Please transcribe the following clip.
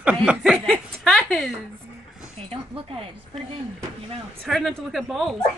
I didn't see that. It does. Okay, don't look at it. Just put it in your mouth. It's hard not to look at balls.